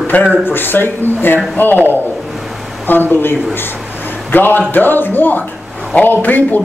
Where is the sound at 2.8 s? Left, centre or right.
Left.